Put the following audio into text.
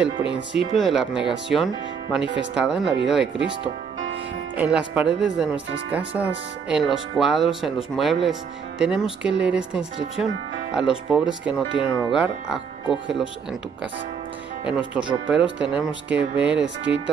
El principio de la abnegación manifestada en la vida de Cristo. En las paredes de nuestras casas, en los cuadros, en los muebles, tenemos que leer esta inscripción: a los pobres que no tienen hogar, acógelos en tu casa. En nuestros roperos tenemos que ver escrita